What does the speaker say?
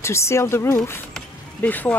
To seal the roof before.